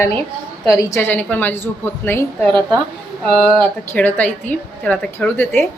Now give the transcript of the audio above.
आणि तर हिच्याच्याने पण माझी झोप होत नाही. तर आता खेळत आहे ती, तर आता खेळू देते.